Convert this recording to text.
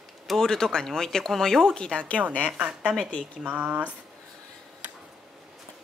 ボウルとかに置いて、この容器だけをね、温めていきます。